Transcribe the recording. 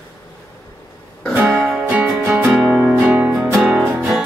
(no speech)